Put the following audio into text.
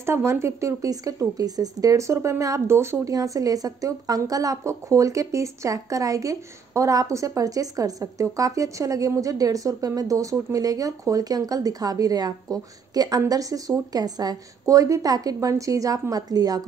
था 150 रुपीज़ के 2 पीसेस। 150 रुपये में आप 2 सूट यहाँ से ले सकते हो। अंकल आपको खोल के पीस चेक कराएंगे और आप उसे परचेस कर सकते हो। काफ़ी अच्छे लगे मुझे, 150 रुपये में 2 सूट मिलेंगे और खोल के अंकल दिखा भी रहे आपको कि अंदर से सूट कैसा है। कोई भी पैकेट बंद चीज़ आप मत लिया करो।